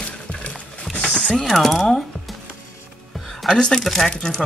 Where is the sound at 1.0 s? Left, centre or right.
Centre.